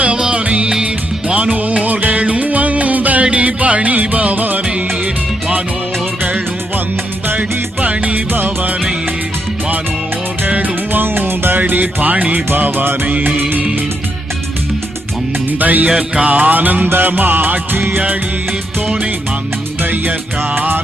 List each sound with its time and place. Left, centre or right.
0.2 s music: right
7.3 s music: right
8.3 s music: right
10.6 s music: right
13.1 s music: right
15.5 s music: right
15.9 s music: right
16.2 s music: right
20.6 s music: right